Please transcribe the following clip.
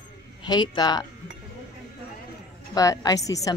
Hate that. But I see some.